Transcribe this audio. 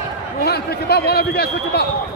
Rohan, pick him up. One of you guys pick him up.